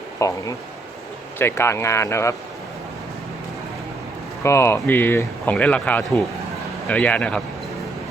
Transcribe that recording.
ของ ใจกลางงานนะครับ ก็มีของเล่นราคาถูกเยอะแยะนะครับ